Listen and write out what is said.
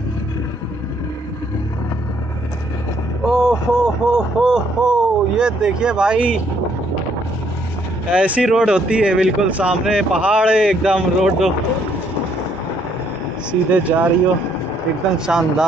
ओ हो, ये देखिए भाई, ऐसी रोड होती है, बिल्कुल सामने पहाड़ है, एकदम रोड सीधे जा रही हो, एकदम शानदार।